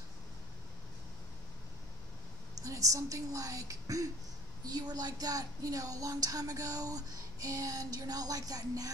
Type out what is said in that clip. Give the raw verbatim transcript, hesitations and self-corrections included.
And it's something like, you were like that, you know, a long time ago, and you're not like that now.